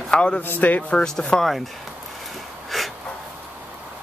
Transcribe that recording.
Out of state first to find.